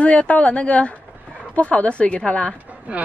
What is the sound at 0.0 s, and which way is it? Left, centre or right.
A woman's voice, left.